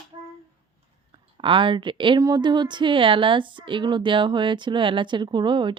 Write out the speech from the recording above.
আর এর মধ্যে হচ্ছে এলাচ এগুলো দেওয়া হয়েছিল, এলাচের গুঁড়ো।